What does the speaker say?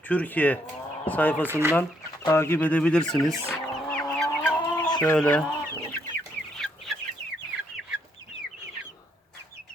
Türkiye sayfasından takip edebilirsiniz. Şöyle.